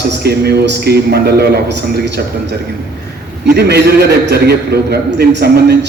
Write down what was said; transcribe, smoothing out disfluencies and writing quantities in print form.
ఎంఈఓస్కి, మండల level office అందరికీ చెప్పడం జరిగింది. ఇది మేజర్గా రేపు జరిగే ప్రోగ్రామ్. దీనికి సంబంధించి.